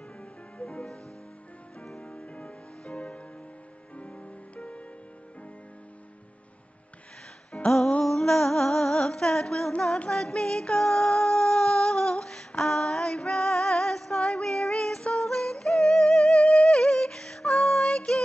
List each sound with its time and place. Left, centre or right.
0.2 s music: left
2.0 s music: centre
7.5 s music: left
8.0 s music: centre